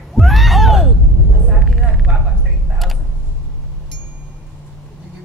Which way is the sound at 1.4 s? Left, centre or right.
Centre.